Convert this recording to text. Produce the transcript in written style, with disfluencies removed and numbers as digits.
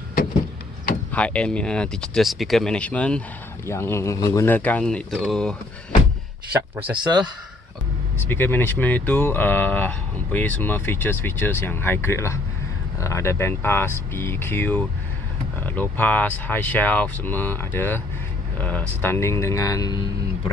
High end digital speaker management yang menggunakan itu Shark processor. Speaker management itu mempunyai semua features-features yang high grade lah. Ada band pass, PQ, low pass, high shelf, semua ada. Setanding dengan.